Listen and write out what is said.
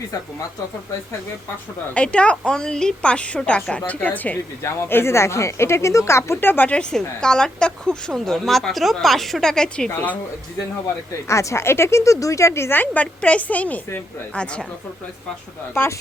Piece আপু, মাত্র offer price থাকবে 500 টাকা। এটা অনলি 500 টাকা, ঠিক আছে? এই যে দেখেন, এটা কিন্তু কাপড়টা বাটার সিল্ক, কালারটা খুব সুন্দর, মাত্র 500 টাকায় three piece. Colour design হবে আরেকটা এটা। আচ্ছা, এটা কিন্তু দুইটা design, but price সেমই। Same price. আচ্ছা। মাত্র অফার প্রাইস 500 টাকা।